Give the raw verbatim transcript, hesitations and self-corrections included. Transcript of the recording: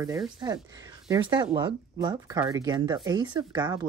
There's that, there's that love, love card again. The Ace of Goblets.